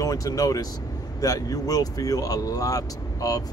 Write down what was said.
Going to notice that you will feel a lot of